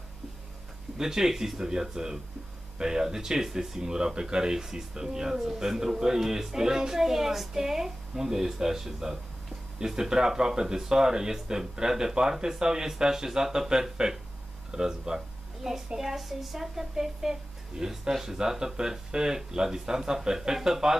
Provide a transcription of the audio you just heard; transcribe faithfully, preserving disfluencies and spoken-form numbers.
De ce există viață pe ea? De ce este singura pe care există viață? Pentru că este... Pentru că este... Unde este așezată? Este prea aproape de soare? Este prea departe sau este așezată perfect, Răzvan? Este așezată perfect. Este așezată perfect, la distanța perfectă față